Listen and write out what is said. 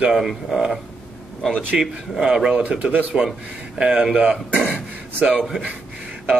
Done on the cheap relative to this one. And so.